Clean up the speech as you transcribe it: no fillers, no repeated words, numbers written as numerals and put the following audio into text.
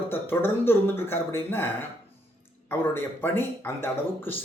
ஒருத்தர் தொடர்ந்து இருந்துட்டு இருக்கார் அப்படின்னா அவருடைய பணி அந்த அளவுக்கு.